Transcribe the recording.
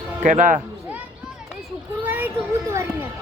কেডা? শুক্রবারে তো বুঝতে পারি না।